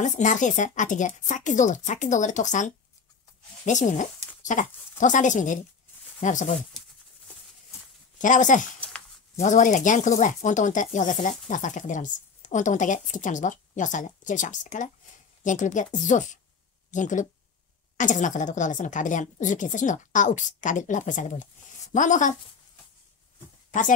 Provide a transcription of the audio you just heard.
Narxi esa atiga 8 dollar, 8 dollar 95 mingmi? Shunaqa, 95 ming deylik. Nima bo'lsa bo'ldi. Kerak bo'lsa yozib yuboringlar, Game klublar 10 ta 10 ta yozasizlar, доставка qilib beramiz. 10 ta 10 taga скидка miz bor, yozsanglar kelishamiz akalar. Game klubga zo'r. Game klub ancha xizmat qiladi, xudo xohlasa, kabeli ham uzilib ketsa, shundoq AUX kabel ulab qo'ysalar bo'ldi. Muammo hal. Tavsiya.